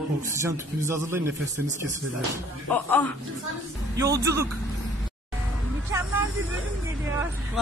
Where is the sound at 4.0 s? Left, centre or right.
Centre.